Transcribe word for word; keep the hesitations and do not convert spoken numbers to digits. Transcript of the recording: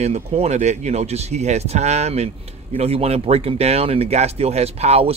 In the corner that, you know, just he has time and, you know, he want to break him down and the guy still has power.